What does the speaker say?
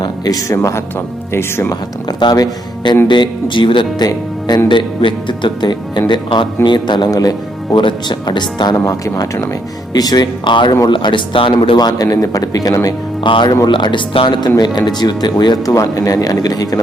യേശുവേ മഹത്വം, യേശുവേ മഹത്വം. കർത്താവെ, എന്റെ ജീവിതത്തെ, എന്റെ വ്യക്തിത്വത്തെ, എന്റെ ആത്മീയ തലങ്ങളെ ഉറച്ച അടിസ്ഥാനമാക്കി മാറ്റണമേ. ഈശോയെ, ആഴമുള്ള അടിസ്ഥാനമിടുവാൻ എന്നെ നീ പഠിപ്പിക്കണമേ. ആഴമുള്ള അടിസ്ഥാനത്തിന്മേൽ എന്റെ ജീവിതത്തെ ഉയർത്തുവാൻ എന്നെ നീ അനുഗ്രഹിക്കണമേ.